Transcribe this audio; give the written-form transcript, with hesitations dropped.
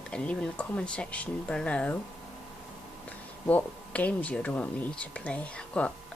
And leave in the comment section below what games you'd want me to play. I've got